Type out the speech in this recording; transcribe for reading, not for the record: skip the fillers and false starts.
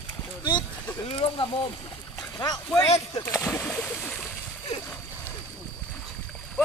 Tít. Lông cả mồm. Nào, quên.